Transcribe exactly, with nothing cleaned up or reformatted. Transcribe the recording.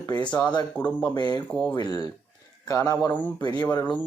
பேசாத குடும்பமே கோவில். கணவனும் பெரியவர்களும்.